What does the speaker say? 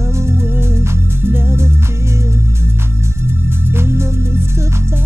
Never worry, never fear. In the midst of